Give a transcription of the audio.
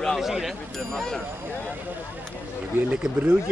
Heb je een lekker broodje?